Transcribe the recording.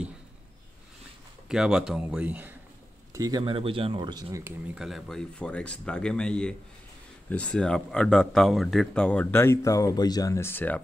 क्या बताऊँ भाई। ठीक है मेरे भाईजान, ओरिजिनल केमिकल है भाई, 4X धागे में ये। इससे आप आधा तावा, 1.5 तावा, 2.5 तावा भाईजान इससे आप।